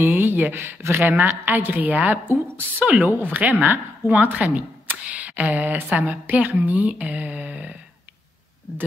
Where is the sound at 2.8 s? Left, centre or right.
Right.